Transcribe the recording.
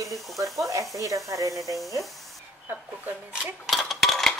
Cooker को ऐसे ही रखा रहने देंगे। अब कुकर में से।